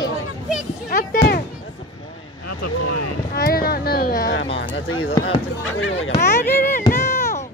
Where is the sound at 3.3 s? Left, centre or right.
Left.